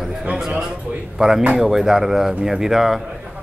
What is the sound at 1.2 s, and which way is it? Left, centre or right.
Speech, centre.